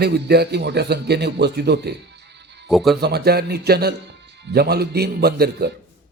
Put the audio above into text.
विद्यार्थी मोठ्या संख्येने उपस्थित होते. कोकण समाचार न्यूज चॅनल, जमालुद्दीन बंदरकर.